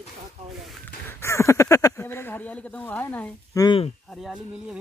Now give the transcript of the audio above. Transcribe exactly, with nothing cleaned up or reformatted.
हरियाली के तो है नहीं। हम्म। हरियाली मिली।